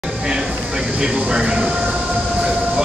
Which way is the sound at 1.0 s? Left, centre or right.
Centre.